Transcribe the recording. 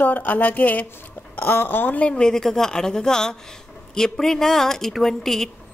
అలాగే ఆన్లైన్ వేదికగా అడగగా, ఎప్పుడైనా ఇటువంటి